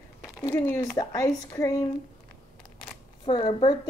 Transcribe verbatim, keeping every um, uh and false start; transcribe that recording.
You can use the ice cream for a birthday.